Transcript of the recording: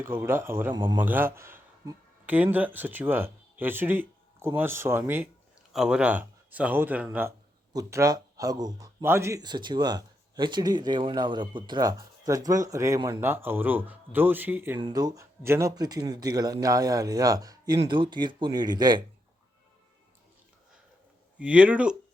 ಗೌಡ ಅವರ ಮೊಮ್ಮಗ, ಕೇಂದ್ರ ಸಚಿವ ಎಚ್.ಡಿ. ಕುಮಾರಸ್ವಾಮಿ ಅವರ ಸಹೋದರನ ಪುತ್ರ ಹಾಗೂ ಮಾಜಿ ಸಚಿವ ಎಚ್.ಡಿ. ರೇವಣ್ಣ ಅವರ ಪುತ್ರ ಪ್ರಜ್ವಲ್ ರೇವಣ್ಣ ಅವರು ದೋಷಿ ಎಂದು ಜನಪ್ರತಿನಿಧಿಗಳ ನ್ಯಾಯಾಲಯ ಇಂದು ತೀರ್ಪು ನೀಡಿದೆ. ಎರಡು.